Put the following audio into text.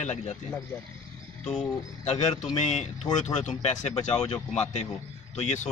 लग जाते हैं। लग जाते हैं। तो अगर तुम्हें थोड़े थोड़े तुम पैसे बचाओ जो कमाते हो, तो ये।